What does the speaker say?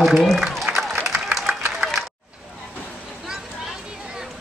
Door.